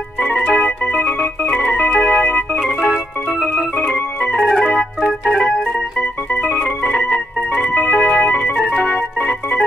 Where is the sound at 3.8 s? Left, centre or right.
Centre.